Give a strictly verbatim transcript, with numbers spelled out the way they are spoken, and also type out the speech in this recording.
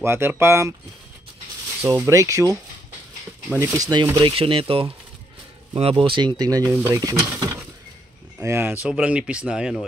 Water pump. So brake shoe. Manipis na yung brake shoe nito, mga bossing. Tingnan nyo yung brake shoe. Ayan, sobrang nipis na. Ayan, oh.